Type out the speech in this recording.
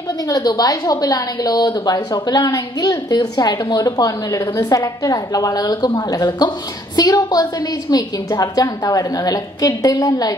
ഇപ്പം നിങ്ങൾ ദുബായ് ഷോപ്പിലാണെങ്കിൽ തീർച്ചയായിട്ടും 1 പവൻ മേലെടുക്കുന്ന സെലക്റ്റഡ് ആയിട്ടുള്ള വളകൾക്കും മാലകൾക്കും 0% മേക്കിംഗ് ചാർജ് ആണ് കേട്ടോ വരുന്നത്. നല്ല കിഡിലൻ.